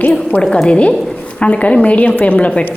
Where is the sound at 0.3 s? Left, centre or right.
Left.